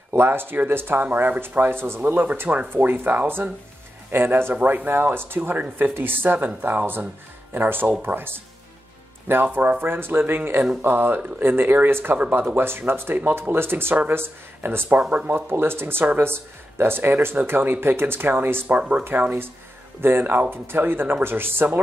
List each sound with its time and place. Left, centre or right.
0.1 s speech: right
15.0 s speech: right
15.3 s speech: right
18.8 s speech: right
19.0 s speech: right